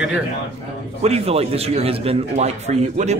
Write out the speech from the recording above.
Good year. What do you feel like this year has been like for you? What